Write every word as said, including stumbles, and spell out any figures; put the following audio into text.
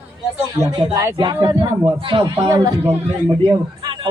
อยากจะอยากจะถามว่าเศร้าเต้าที่ร้องเพลงมาเดียว